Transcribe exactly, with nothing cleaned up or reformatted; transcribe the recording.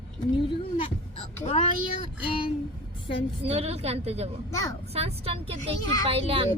Noodle, uh, Oreo and Sunstone. নুরুলকে আনতে যাবো। No. সানস্টোনকে দেখি পাইলে আনবো।